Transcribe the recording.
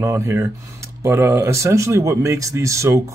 On here. But essentially what makes these so